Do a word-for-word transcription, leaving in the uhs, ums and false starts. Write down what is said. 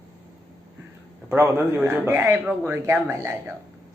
എപ്പോഴാ വന്നതെന്ന് ചോദിച്ചോണ്ടാ. സന്ധ്യയായപ്പോൾ കുളിക്കാൻ മേലാറ്റോ.